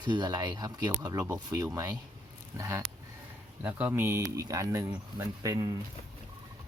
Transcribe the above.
คืออะไรครับเกี่ยวกับระบบฟิวส์ไหม นะฮะ แล้วก็มีอีกอันหนึ่งมันเป็น